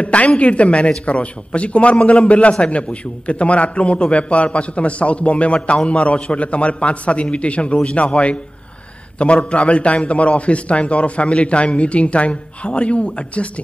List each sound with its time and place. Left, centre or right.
0.0 s a man's voice: left